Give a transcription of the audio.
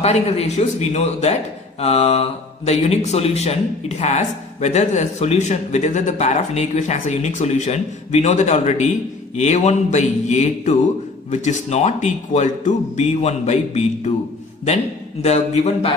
Comparing the ratios, we know that the unique solution it has, whether the pair of linear equation has a unique solution, we know that already a1 by a2, which is not equal to b1 by b2. Then the given pair